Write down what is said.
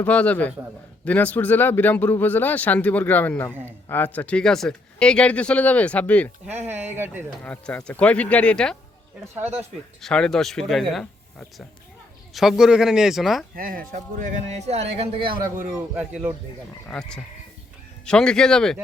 পাওয়া যাবে। দিনাজপুর জেলা, বিরামপুর উপজেলা, শান্তিপুর গ্রামের নাম। হ্যাঁ। আচ্ছা ঠিক আছে। এই গাড়িতে চলে যাবে সাব্বির? হ্যাঁ হ্যাঁ, এই গাড়িতে যাবে। আচ্ছা আচ্ছা, কয় ফিট গাড়ি এটা? এটা 10.5 ফিট। 10.5 ফিট গাড়ি না? আচ্ছা, সব গরু এখানে নিয়ে এসো না? হ্যাঁ হ্যাঁ, সব গরু এখানে এসে, আর এখান থেকে আমরা গরু আর কি লোড দিই গাড়ি। আচ্ছা, সঙ্গে কে যাবে?